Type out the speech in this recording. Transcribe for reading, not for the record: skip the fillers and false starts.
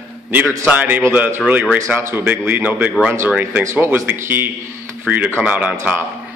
Neither side able to really race out to a big lead, no big runs or anything. So what was the key for you to come out on top?